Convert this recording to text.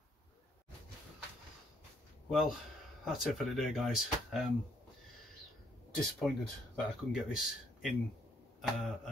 Well, that's it for today, guys. Disappointed that I couldn't get this in.